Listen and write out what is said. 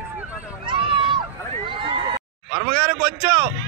వర్మ గారు కొంచెం.